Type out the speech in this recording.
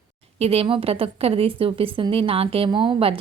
ఇదేమో ప్రతి ఒక్కరు తీసి చూపిస్తుంది, నాకేమో.